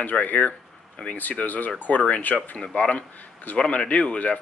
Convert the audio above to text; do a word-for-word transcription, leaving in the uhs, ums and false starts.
Right here, and you can see those, those are a quarter inch up from the bottom, because what I'm going to do is after